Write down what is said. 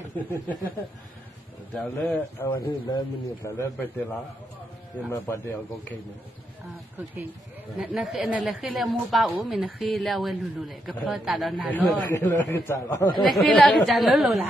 တၢ်လၢအဝဲန့ၣ်လၢမနုၤလၢ birthday လီၤ, ယမၤ birthday အီၤ cocaine န့ၣ်. Cocaine နလဲၤဃ့လၢအမိၢ်ပၢ်အိၣ် မ့ၢ်နဃ့လၢအဝဲလိၤလိၤလဲၣ် ကဖျီသးဒီးနၤလီၤ. နဃ့လၢကစၢ်လိၤလိၤလၢ.